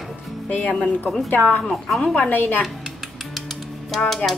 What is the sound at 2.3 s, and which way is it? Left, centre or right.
Speech, left.